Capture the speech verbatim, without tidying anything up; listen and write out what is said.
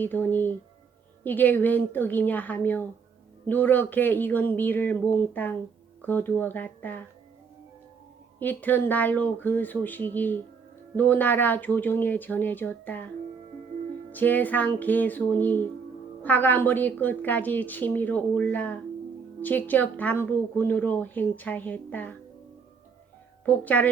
더니 이게 웬 떡이냐 하며 누렇게 익은 밀을 몽땅 거두어 갔다. 이튿날로 그 소식이 노나라 조정에 전해졌다. 재상 계손이 화가 머리 끝까지 치밀어 올라 직접 단부군으로 행차했다. 복자를.